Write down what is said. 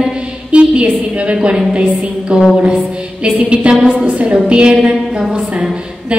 Y 19:45 horas. Les invitamos, no se lo pierdan, vamos a dar